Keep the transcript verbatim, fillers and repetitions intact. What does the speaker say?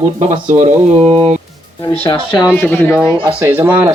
భూర్భువస్సువరో. విశాశ్యాం శుభతిథౌ అస్య యజమాన.